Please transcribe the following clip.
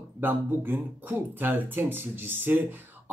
Ben bugün Kurtel temsilcisi